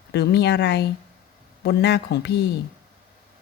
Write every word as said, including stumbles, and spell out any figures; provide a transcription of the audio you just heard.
หรือมีอะไร บนหน้าของพี่